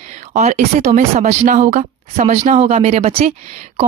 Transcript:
और इसे तुम्हें समझना होगा, समझना होगा मेरे बच्चे।